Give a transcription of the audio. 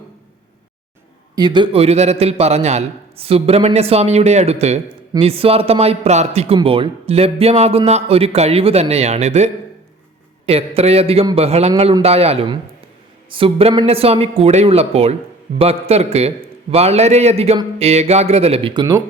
ഇത് ഒരു തരത്തിൽ പറഞ്ഞാൽ സുബ്രഹ്മണ്യസ്വാമിയുടെ അടുത്ത് നിസ്വാർത്ഥമായി പ്രാർത്ഥിക്കുമ്പോൾ ലഭ്യമാകുന്ന ഒരു കഴിവ് തന്നെയാണിത്. എത്രയധികം ബഹളങ്ങളുണ്ടായാലും സുബ്രഹ്മണ്യസ്വാമി കൂടെയുള്ളപ്പോൾ ഭക്തർക്ക് വളരെയധികം ഏകാഗ്രത ലഭിക്കുന്നു.